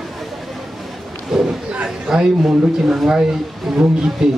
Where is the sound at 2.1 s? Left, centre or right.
Centre.